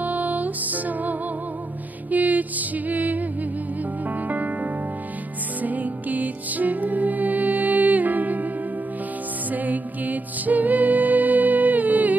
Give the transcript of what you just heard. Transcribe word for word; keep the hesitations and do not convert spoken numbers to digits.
屬於主，聖潔主，聖潔主。